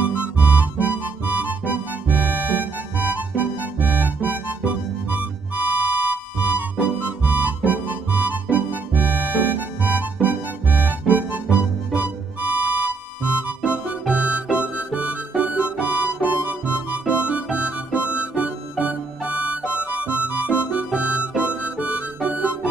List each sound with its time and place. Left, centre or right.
0.4 s music: right
14.1 s music: right
15.8 s harmonica: right
17.3 s music: right
21.5 s harmonica: right